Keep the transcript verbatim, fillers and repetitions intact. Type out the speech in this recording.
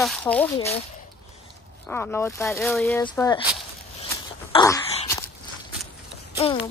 A hole here. I don't know what that really is, but uh, mm.